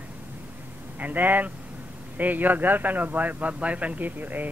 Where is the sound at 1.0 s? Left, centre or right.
Right.